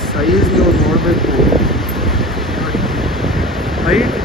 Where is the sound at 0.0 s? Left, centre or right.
Centre.